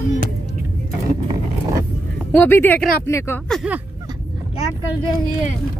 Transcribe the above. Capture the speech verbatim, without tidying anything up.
वो भी देख रहा अपने को। क्या कर रही है?